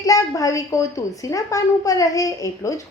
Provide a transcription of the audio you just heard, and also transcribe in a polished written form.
કેટલાક ભાવિકો તુલસીના પાન ઉપર રહે એટલો જ.